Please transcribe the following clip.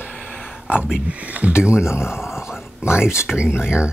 I'll be doing a live stream there.